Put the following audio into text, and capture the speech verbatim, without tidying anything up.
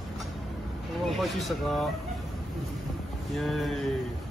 好啦，開始食啦，耶！